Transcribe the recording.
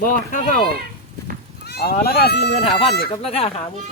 บ่ข้างเข้า ราคา45,000นี่กับราคา50,000